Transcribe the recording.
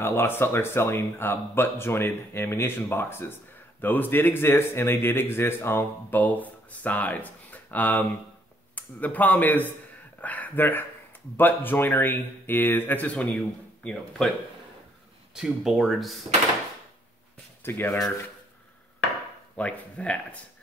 A lot of sutlers selling butt jointed ammunition boxes. Those did exist, and they did exist on both sides. The problem is, their butt joinery is, that's just when you put two boards together like that.